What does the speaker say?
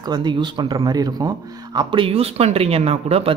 வந்து யூஸ் பண்ணுற மாதிரி இருக்கும். அப்படி யூஸ் பண்ணுறீங்கன்னா கூட.